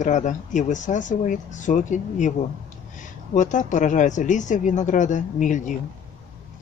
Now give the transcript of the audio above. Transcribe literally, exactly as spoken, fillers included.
Винограда и высасывает соки его. Вот так поражаются листья винограда милдью.